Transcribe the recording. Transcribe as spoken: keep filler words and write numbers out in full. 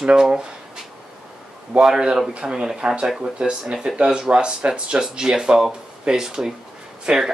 No water that'll be coming into contact with this, and if it does rust, that's just G F O, basically ferric.